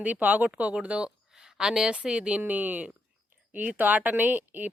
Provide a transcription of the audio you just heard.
పోగొట్టుకోకూడదు అనేసి దీన్ని, ఈ తోటని, ఈ